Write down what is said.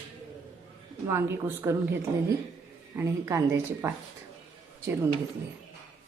वांगी कुस्करून घेतलेली आणि ही कांद्याची पात चिरून घेतली.